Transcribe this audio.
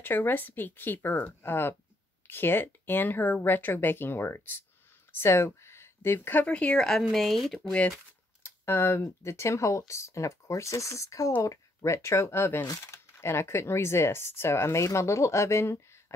Retro Recipe Keeper kit in her Retro Baking Words. So the cover here I made with the Tim Holtz, and of course this is called Retro Oven, and I couldn't resist. So I made my little oven.